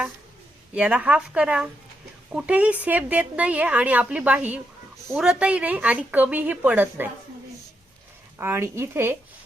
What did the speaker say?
याला हाफ करा. कुठेही सेप देत नाहीये आणि आपली बाही उरतही नाही आणि कमीही पडत नाही. आणि इथे.